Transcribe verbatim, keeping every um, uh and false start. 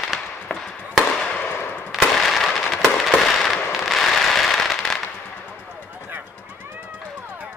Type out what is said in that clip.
There.